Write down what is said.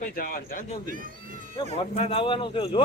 જવાનું, ચાલ જલ્દી. એ વરસાદ આવવાનો છે જો.